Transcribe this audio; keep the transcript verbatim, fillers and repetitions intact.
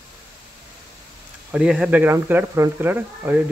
और ये है background colour, front colour और ये।